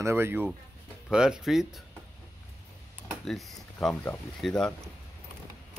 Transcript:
Whenever you press fit, this comes up. You see that?